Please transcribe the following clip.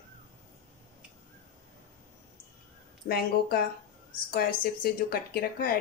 Mango का square shape से जो कट के रखा है।